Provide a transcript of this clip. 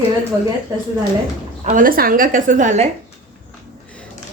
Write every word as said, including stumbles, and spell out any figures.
घेऊयात, बघूयात कसं झालंय. आम्हाला सांगा कसं झालंय.